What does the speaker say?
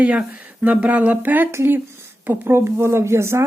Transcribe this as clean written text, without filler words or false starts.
Я набрала петлі, попробувала в'язати.